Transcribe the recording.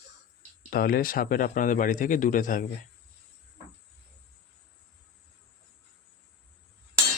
তাহলে সাপেরা আপনাদের বাড়ি থেকে দূরে থাকবে।